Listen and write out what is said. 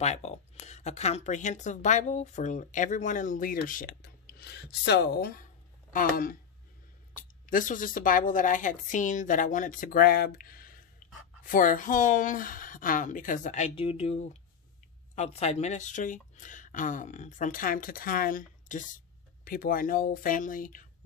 Bible, a comprehensive Bible for everyone in leadership. So, this was just a Bible that I had seen that I wanted to grab for home, because I do outside ministry from time to time, just people I know, family.